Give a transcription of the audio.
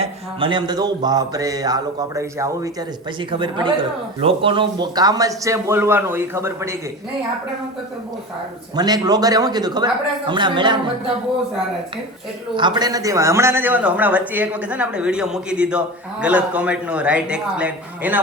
મને એમ થતું, "ઓ બાપરે, આ લોકો આપણા વિશે આવું વિચારે છે." પછી ખબર પડી કે લોકોનું કામ જ છે બોલવાનું, એ ખબર પડી ગઈ. નહીં, આપણામાં તો બહુ સારું છે. મને એક બ્લોગરે શું કીધું ખબર? આપણા હમણાં મળ્યા ને. બધા બહુ સારા છે એટલું. આપણે નથી હમણાં નથી વાંધો. હમણાં વચ્ચે એક વખત છે ને આપણે વિડીયો મૂકી દીધો ગલત કોમેન્ટ નો રાઈટ એક્સપ્લેન એના.